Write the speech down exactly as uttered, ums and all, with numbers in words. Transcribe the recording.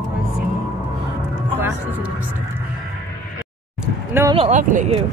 Glasses and lipstick. No, I'm not laughing at you.